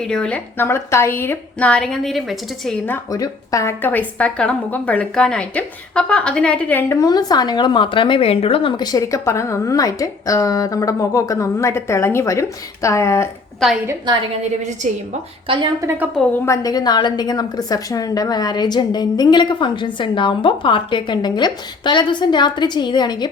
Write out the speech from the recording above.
വീഡിയോയിൽ നമ്മൾ തൈരും നാരങ്ങാനീരും വെച്ചിട്ട് ചെയ്യുന്ന ഒരു ഫേസ് പാക്കാണ് മുഖം വെളുക്കാനായിട്ട്. അപ്പോൾ അതിനായിട്ട് 2-3 സാധനങ്ങൾ മാത്രമേ വേണ്ടുള്ളൂ. നമുക്ക് ശരിക്കും പറഞ്ഞാൽ നന്നായിട്ട് നമ്മുടെ മുഖമൊക്കെ നന്നായിട്ട് തിളങ്ങി വരും തൈരും നാരങ്ങാനീരും വെച്ച് ചെയ്യുമ്പോൾ. കല്യാണത്തിനൊക്കെ പോകുമ്പോൾ എന്തെങ്കിലും നാളെ എന്തെങ്കിലും നമുക്ക് റിസപ്ഷൻ ഉണ്ട്, മാരേജ് ഉണ്ട്, എന്തെങ്കിലുമൊക്കെ ഫംഗ്ഷൻസ് ഉണ്ടാകുമ്പോൾ പാർട്ടിയൊക്കെ ഉണ്ടെങ്കിൽ തലേദിവസം രാത്രി ചെയ്യുകയാണെങ്കിൽ.